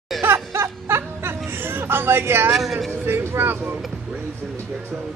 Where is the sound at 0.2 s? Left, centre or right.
Right.